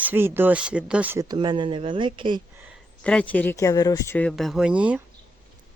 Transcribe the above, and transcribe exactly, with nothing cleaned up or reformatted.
Свій досвід. Досвід у мене невеликий. Третій рік я вирощую бегонії.